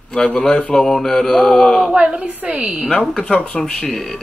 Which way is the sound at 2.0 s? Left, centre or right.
Right.